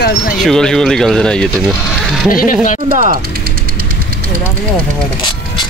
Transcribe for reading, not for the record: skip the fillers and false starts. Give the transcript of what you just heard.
شغل شغل دی گل سنائیے تینوں۔